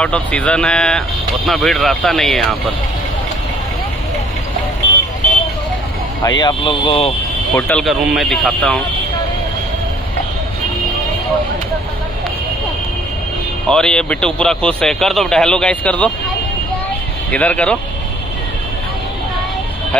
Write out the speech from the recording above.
Out of season है, उतना भीड़ रहता नहीं है यहाँ पर। आइए आप लोगों को होटल का रूम में दिखाता हूँ। और ये बिट्टू पूरा खुश है। कर दो बेटा, हेलो गाइस कर दो, इधर करो।